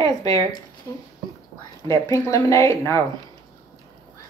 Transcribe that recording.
Raspberry. That pink lemonade? No.